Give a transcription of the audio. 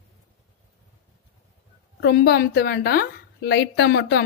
ரொம்ப அமுத்த வேண்டாம், லைட்டாக மட்டும்.